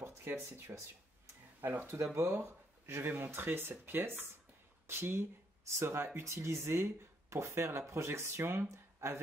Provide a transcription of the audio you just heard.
N'importe quelle situation. Alors tout d'abord, je vais montrer cette pièce qui sera utilisée pour faire la projection.